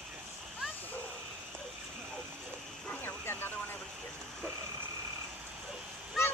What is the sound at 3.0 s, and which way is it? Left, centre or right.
Vehicle, left.